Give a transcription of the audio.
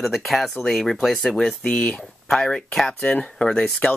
Of the castle, they replaced it with the pirate captain, or the skeleton.